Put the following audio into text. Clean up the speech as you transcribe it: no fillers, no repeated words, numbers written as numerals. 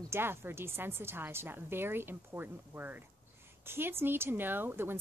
Deaf or desensitized to that very important word. Kids need to know that when